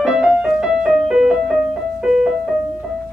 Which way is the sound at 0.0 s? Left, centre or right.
Centre.